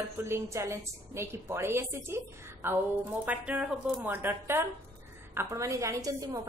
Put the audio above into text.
Polling challenge ନେଇକି ପଳେଇ ଆସିଛି। ଆଉ ମୋ ପାର୍ଟନର ହବ ମୋ ଡଟର। ଆପଣମାନେ ଜାଣିଛନ୍ତି ମୋ।